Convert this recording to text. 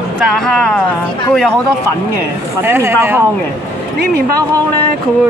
炸蝦啊，佢會有好多粉嘅，或者麵包糠嘅。呢啲麵包糠咧，佢會。